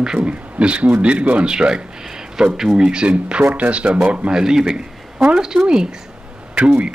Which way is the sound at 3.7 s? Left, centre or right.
Right.